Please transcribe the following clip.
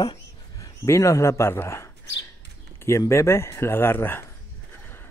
Vinos La Parra. Quien bebe, la agarra.